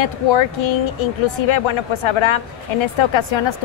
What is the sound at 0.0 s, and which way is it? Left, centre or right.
Speech, left.